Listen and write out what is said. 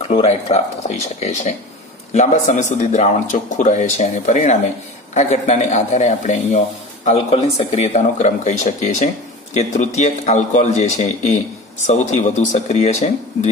Chloride પ્રાપ્ત થઈ શકે છે. લાંબા સમય સુધી દ્રાવણ ચોખ્ખું રહે છે અને પરિણામે આ ઘટનાને આધારે આપણે અહીંયા આલ્કોહોલની સક્રિયતાનો ક્રમ કહી શકીએ છીએ કે તૃતીયક આલ્કોહોલ જે છે એ સૌથી વધુ સક્રિય છે.